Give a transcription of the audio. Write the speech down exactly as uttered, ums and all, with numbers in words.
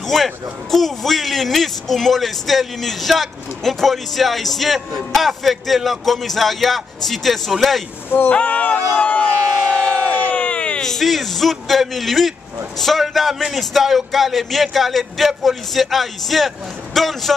Kouvri Linis ou molesté Linis Jacques, un policier haïtien affecté dans le commissariat Cité Soleil. six août deux mille huit, soldats ministères yo calé bien calé deux policiers haïtiens, Don.